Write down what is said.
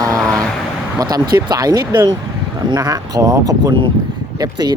มาทำคลิปสายนิดนึงนะฮะขอขอบคุณ FC.